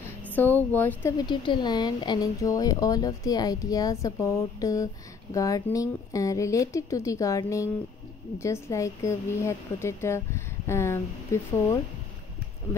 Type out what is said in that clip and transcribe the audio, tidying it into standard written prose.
So watch the video till end and enjoy all of the ideas about gardening, related to the gardening, just like we had put it before.